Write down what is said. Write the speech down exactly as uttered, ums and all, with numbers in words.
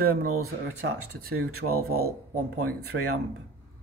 Terminals that are attached to two twelve volt one point three amp.